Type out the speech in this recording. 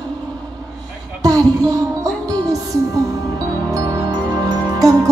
踏入了往日的时代，感觉。